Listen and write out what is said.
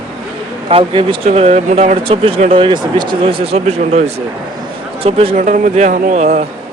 কালকে বৃষ্টি মোটামুটি 24 ঘন্টা হয়ে গেছে, বৃষ্টি হয়েছে 24 ঘন্টা হয়েছে। 24 ঘন্টার মধ্যে এখনো।